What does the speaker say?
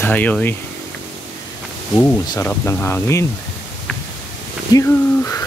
Tayo eh. Oh, sarap ng hangin. Yuhu!